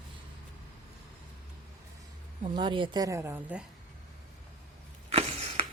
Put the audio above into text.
Bunlar yeter herhalde.